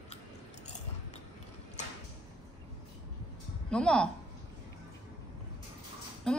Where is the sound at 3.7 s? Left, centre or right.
Centre.